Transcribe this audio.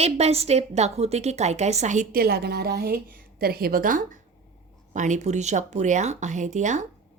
Step by step दाखवते की काय काय साहित्य लागणार आहे. तर हे बघा, पाणीपुरीच्या पुऱ्या आहेत या.